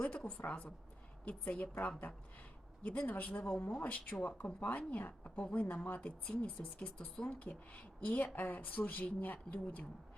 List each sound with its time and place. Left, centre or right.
0.3 s speech: left
2.8 s speech: left